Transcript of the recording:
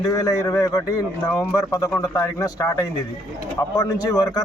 2021 November 11వ తారీఖున start అయింది ఇది. అప్పటి నుంచి వర్కర్.